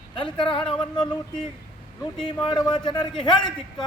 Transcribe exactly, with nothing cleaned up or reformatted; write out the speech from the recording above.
ದಲಿತರ ಹಣವನ್ನು ಲೂಟಿ ಲೂಟಿ ಮಾಡುವ ಜನರಿಗೆ ಹೇಳಿ ಧಿಕ್ಕಾರ.